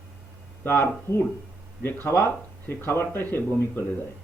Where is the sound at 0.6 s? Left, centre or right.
Left.